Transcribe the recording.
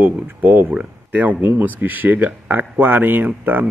De pólvora. Tem algumas que chega a 40